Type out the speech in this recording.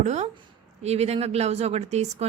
ఇప్పుడు ఈ విధంగా గ్లౌజ్ ఒకటి తీసుకొని.